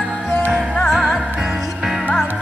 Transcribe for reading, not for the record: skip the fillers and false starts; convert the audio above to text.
언제나 님만.